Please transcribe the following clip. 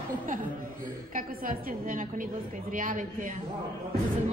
Kako se osjećate nakon izlaska iz realitija? Sad.